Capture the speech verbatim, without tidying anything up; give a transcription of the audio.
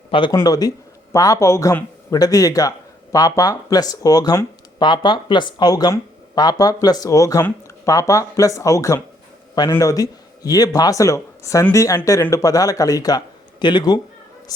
పదకొండవది, పాపౌఘం విడదీయగా పాప ప్లస్ ఓఘం, పాప ప్లస్ ఔఘం, పాప ప్లస్ ఓఘం, పాప ప్లస్ ఔఘం. పన్నెండవది, ఏ భాషలో సంధి అంటే రెండు పదాల కలయిక? తెలుగు.